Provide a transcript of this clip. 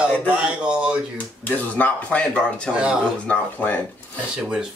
Bro, I ain't gonna hold you. This was not planned, bro. I'm telling you, it was not planned. That shit was.